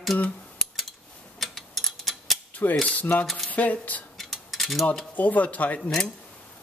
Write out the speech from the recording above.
To a snug fit, not over tightening.